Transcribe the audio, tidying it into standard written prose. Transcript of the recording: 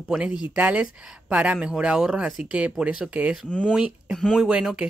Cupones digitales para mejor ahorros, así que por eso que es muy, muy bueno que